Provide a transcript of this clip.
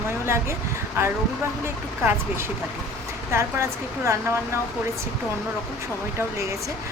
লাগে, আর রবিবার হলে একটু কাজ বেশি থাকে। তারপর আজকে একটু রান্নাবান্নাও করেছি, একটু অন্যরকম, সময়টাও লেগেছে।